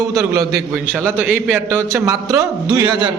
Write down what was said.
কবুতরগুলো দেখবো ইনশাল্লাহ। তো এই পেয়ারটা হচ্ছে মাত্র 2000।